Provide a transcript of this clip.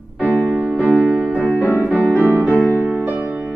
(no speech)